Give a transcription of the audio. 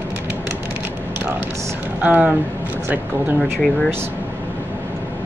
Dogs. Looks like golden retrievers.